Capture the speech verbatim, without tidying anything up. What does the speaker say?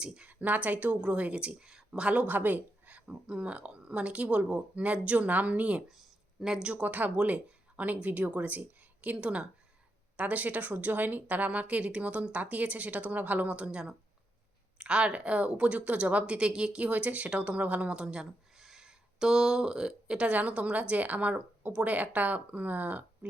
না চাইতেও উগ্র হয়ে গেছি। ভালোভাবে মানে কি বলবো, ন্যায্য নাম নিয়ে ন্যায্য কথা বলে অনেক ভিডিও করেছি, কিন্তু না, তাদের সেটা সহ্য হয়নি। তারা আমাকে রীতিমতন তাতিয়েছে, সেটা তোমরা ভালো মতন জানো। আর উপযুক্ত জবাব দিতে গিয়ে কী হয়েছে সেটাও তোমরা ভালো মতন জানো। তো এটা জানো তোমরা যে আমার উপরে একটা।